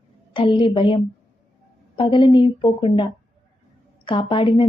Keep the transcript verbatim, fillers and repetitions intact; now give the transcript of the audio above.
తల్లి భయం పగలనిపోకుండా కాపాడిన.